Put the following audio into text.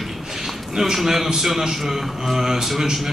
Ну и, в общем, наверное, все наше сегодняшнее.